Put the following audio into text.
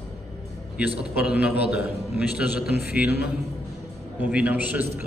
Jest odporny na wodę. Myślę, że ten film mówi nam wszystko.